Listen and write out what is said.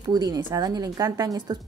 Pudines. A Dani le encantan estos.